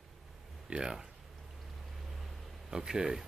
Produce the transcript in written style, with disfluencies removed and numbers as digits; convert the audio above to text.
Yeah. Okay.